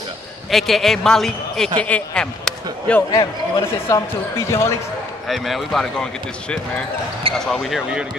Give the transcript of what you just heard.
AKA Mali, AKA M. Yo, M, you wanna say something to PJ Holics? Hey man, we about to go and get this shit, man. That's why we here. We here to get